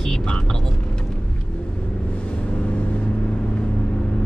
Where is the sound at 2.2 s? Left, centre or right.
Left.